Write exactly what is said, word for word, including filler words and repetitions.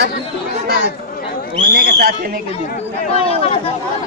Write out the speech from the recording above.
होने के साथ एने के दी।